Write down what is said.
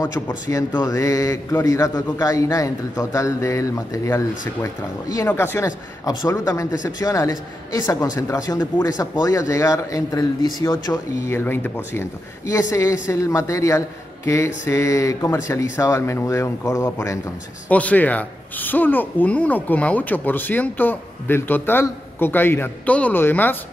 1,8% de clorhidrato de cocaína entre el total del material secuestrado. Y en ocasiones absolutamente excepcionales, esa concentración de pureza podía llegar entre el 18 y el 20%. Y ese es el material que se comercializaba al menudeo en Córdoba por entonces. O sea, solo un 1,8% del total cocaína, todo lo demás.